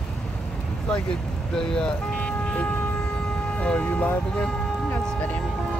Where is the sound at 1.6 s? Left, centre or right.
Centre.